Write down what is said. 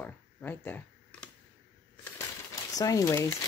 Right there. So anyways,